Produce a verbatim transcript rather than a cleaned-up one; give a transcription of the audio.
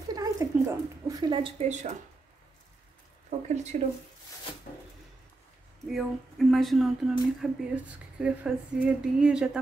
Ai, tá pingando. O filé de peixe, ó. Foi o que ele tirou. E eu imaginando na minha cabeça o que que eu ia fazer ali, já tá.